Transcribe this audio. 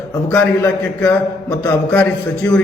ಅಬಕಾರಿ ಇಲಾಖೆಗೆ ಮತ್ತು ಅಬಕಾರಿ ಸಚಿವರಿಗೆ.